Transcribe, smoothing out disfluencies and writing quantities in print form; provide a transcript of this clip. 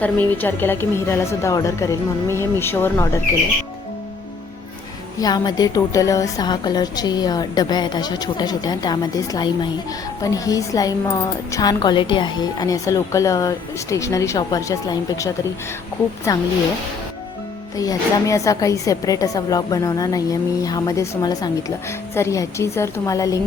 तर मी विचार केला की मिहिराला सुद्धा ऑर्डर करेल, म्हणून मी हे मिशोवरून ऑर्डर केले. यामध्ये टोटल सहा कलरचे डबे आहेत अशा छोट्या छोट्या, त्यामध्ये स्लाईम आहे. पण ही स्लाईम छान क्वालिटी आहे आणि असं लोकल स्टेशनरी शॉपवरच्या स्लाईमपेक्षा तरी खूप चांगली आहे. तर याचा मी असा काही सेपरेट असा व्लॉग बनवणार नाही आहे, मी ह्यामध्येच तुम्हाला सांगितलं. जर ह्याची जर तुम्हाला लिंक